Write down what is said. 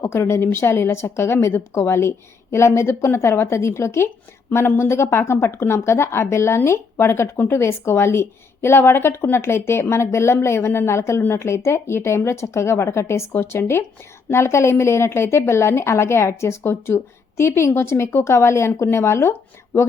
ఒక 2 నిమిషాలు ఇలా చక్కగా మెదుపుకోవాలి. ఇలా మెదుపుకున్న తర్వాత దీంట్లోకి మనం ముందుగా పాకం పట్టుకున్నాం కదా, ఆ బెల్లాన్ని వడకట్టుకుంటూ వేసుకోవాలి. ఇలా వడకట్టుకున్నట్లయితే మనకు బెల్లంలో ఏమైనా నలకలు ఉన్నట్లయితే ఈ టైంలో చక్కగా వడకట్టేసుకోవచ్చండి. నలకలు ఏమీ లేనట్లయితే బెల్లాన్ని అలాగే యాడ్ చేసుకోవచ్చు. తీపి ఇంకొంచెం ఎక్కువ కావాలి అనుకునే వాళ్ళు